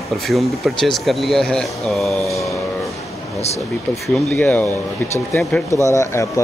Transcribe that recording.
Perfume भी purchase कर लिया है और बस अभी परफ्यूम लिया है और अभी चलते हैं फिर दोबारा।